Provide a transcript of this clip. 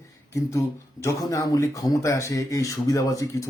কিন্তু যখন আওয়ামী লীগ ক্ষমতায় আসে, এই সুবিধাবাদী কিছু।